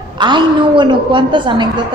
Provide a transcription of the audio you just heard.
Ay, no, bueno, cuántas anécdotas.